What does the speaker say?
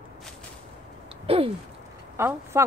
เอา ฟัง